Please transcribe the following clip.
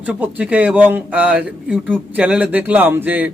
পত্রিকায় এবং ইউটিউব চ্যানেলে দেখলাম যে।